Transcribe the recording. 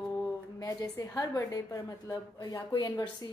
तो मैं जैसे हर बर्थडे पर मतलब या कोई एनिवर्सरी।